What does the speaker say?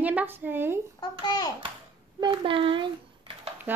Nha bác sĩ. Ok. Bye bye.